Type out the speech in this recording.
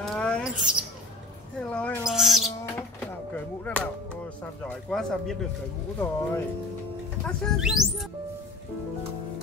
Hello, hello, hello. Nào, cởi mũ ra nào. Ô, Sam giỏi quá, Sam biết được cởi mũ rồi.